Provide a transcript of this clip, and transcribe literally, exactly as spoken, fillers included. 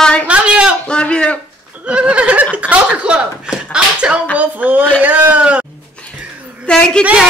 Love you. Love you. Culture Club. I'll tumble for you. Thank you, Kay.